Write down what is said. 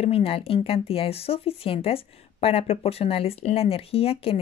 Germinal en cantidades suficientes para proporcionarles la energía que